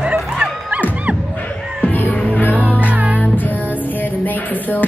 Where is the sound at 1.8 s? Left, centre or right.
Left.